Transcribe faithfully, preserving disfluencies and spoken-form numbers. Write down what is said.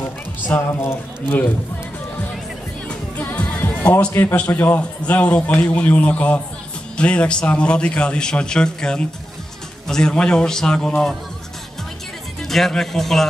Száma nő. Ahhoz képest, hogy az Európai Uniónak a lélekszáma radikálisan csökken, azért Magyarországon a gyermekpopuláció